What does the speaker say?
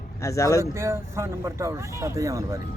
আচ্ছা, আলোকদিয়া 6 নম্বর টাওয়ার সাথেই আমার বাড়ি।